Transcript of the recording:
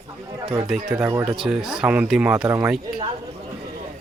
তো দেখতে থাকো, এটা হচ্ছে সামন্তী মাতারা মাইক।